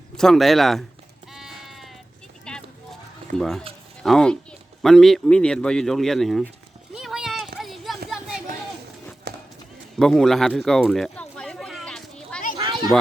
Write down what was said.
ช่องใดล่ะ บ่ เอ้า มันมีเน็ตบ่อยู่โรงเรียนนี่หึ มีพ่อใหญ่ เขาสิเชื่อมได้เบิดเลย บ่ฮู้รหัสคือเก่าหั่นแหละ บ่